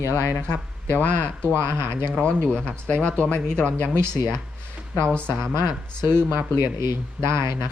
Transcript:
อะไรนะครับ แต่ว่าตัวอาหารยังร้อนอยู่นะครับ แสดงว่าตัวแมกนีตรอนยังไม่เสีย เราสามารถซื้อมาเปลี่ยนเองได้นะ